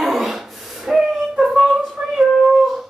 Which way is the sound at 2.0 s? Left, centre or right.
Right.